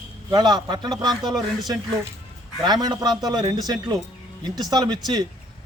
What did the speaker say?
ఇవాళ పట్టణ ప్రాంతాల్లో 2 సెంట్లు, గ్రామీణ ప్రాంతాల్లో 2 సెంట్లు ఇంటి స్థలం ఇచ్చి.